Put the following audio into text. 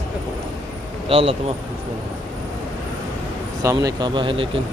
चलो तुम सामने काबा है लेकिन।